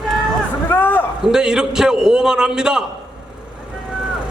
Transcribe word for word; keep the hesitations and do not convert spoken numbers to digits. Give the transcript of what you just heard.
맞습니다. 근데 이렇게 오만합니다.